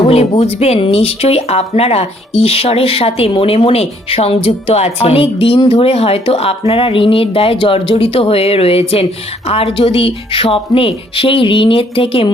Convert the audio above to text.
তাহলে বুঝবেন নিশ্চয়ই আপনারা ঈশ্বরের সাথে মনে মনে সংযুক্ত আছেন। অনেক দিন ধরে হয়তো আপনারা ঋণের দায়ে জর্জরিত হয়ে রয়েছেন, আর যদি স্বপ্নে সেই ঋণের থেকে